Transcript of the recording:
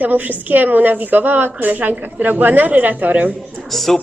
Temu wszystkiemu nawigowała koleżanka, która była narratorem. Super.